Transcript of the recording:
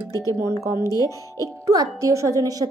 দিকে মন কম দিয়ে একটু আত্মীয় স্বজনের সাথে।